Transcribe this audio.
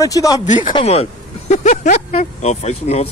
Te dar bica, mano. Não, faz isso não.